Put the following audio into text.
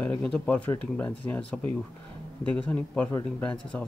के हुन्छ? पर्फोरेटिङ ब्रान्चेस। यहाँ सबै दिएको छ नि, पर्फोरेटिङ ब्रान्चेस अफ।